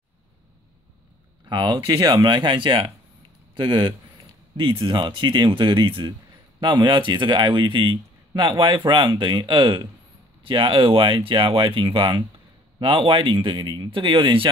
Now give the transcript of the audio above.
好，接下来我们来看一下这个例子哈，7.5这个例子。那我们要解这个 IVP，那 y prime 等于2加2y 加 y 平方，然后 y 0等于0，这个有点像。